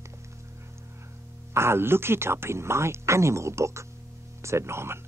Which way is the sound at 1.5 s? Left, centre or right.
Right.